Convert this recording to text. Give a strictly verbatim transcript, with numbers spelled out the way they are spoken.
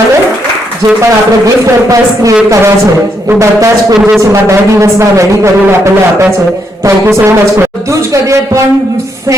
અને જે પણ આપણે gift hampers create કર્યા છે, એ બધા જ કુંજે છેલ્લા બે દિવસમાં રેડી કરીને આપણને આપ્યા છે. Thank you so much. બધું જ કરીએ પણ.